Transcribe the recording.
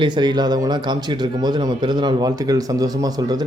சரியில்லாதவங்களாம் காமிச்சிக்கிட்டு இருக்கும்போது நம்ம பிறந்தநாள் வாழ்த்துக்கள் சந்தோஷமாக சொல்கிறது.